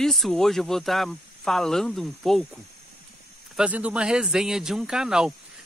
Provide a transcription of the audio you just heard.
Isso hoje eu vou estar falando um pouco, fazendo uma resenha de um canal.